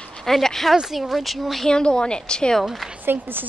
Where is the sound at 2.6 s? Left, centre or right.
Centre.